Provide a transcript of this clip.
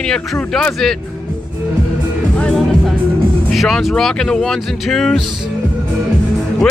Crew does it. I love this song. Sean's rocking the ones and twos.